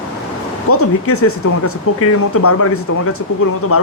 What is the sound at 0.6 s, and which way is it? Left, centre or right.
A man's voice, left.